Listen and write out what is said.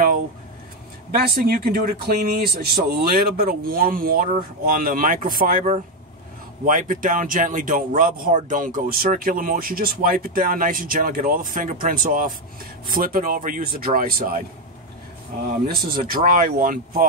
Best thing you can do to clean these is just a little bit of warm water on the microfiber. Wipe it down gently. Don't rub hard. Don't go circular motion. Just wipe it down nice and gentle. Get all the fingerprints off. Flip it over. Use the dry side. This is a dry one, but